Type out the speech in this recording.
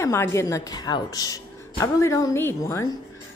Am I getting a couch? I really don't need one.